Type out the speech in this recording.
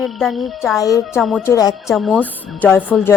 দানির চায়ের চামচের 1 চামচ জয়ফল।